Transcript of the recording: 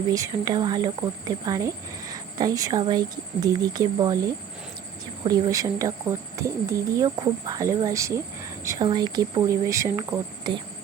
পরিবেশনটা ভালো করতে পারে, তাই সবাই দিদিকে বলে যে পরিবেশনটা করতে। দিদিও খুব ভালোবাসে সবাইকে পরিবেশন করতে।